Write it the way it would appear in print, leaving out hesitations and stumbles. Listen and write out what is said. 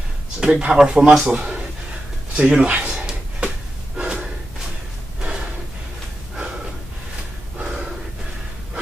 It's a big, powerful muscle to utilize.